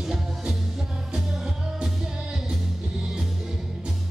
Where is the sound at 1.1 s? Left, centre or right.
Centre.